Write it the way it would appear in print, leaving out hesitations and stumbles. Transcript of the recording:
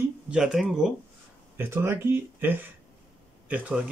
Ya tengo esto de aquí, es esto de aquí.